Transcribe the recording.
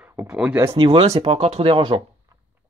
À ce niveau-là, c'est pas encore trop dérangeant.